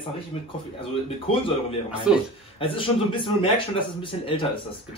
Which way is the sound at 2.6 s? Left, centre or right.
Centre.